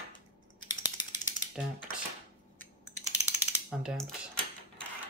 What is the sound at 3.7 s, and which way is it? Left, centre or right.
Speech, centre.